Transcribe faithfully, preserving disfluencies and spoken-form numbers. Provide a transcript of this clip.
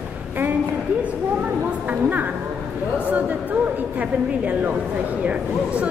And this woman was a nun. So the two, it happened really a lot here. So.